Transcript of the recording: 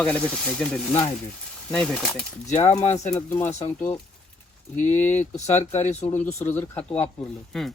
बघायला भेटत नाही जनरली. नाही भेट. नाही भेटत आहे. ज्या माणसाने, तुम्हाला सांगतो, हे सरकारी सोडून दुसरं जर खत वापरलं.